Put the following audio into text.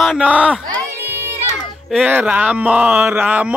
न ए राम राम।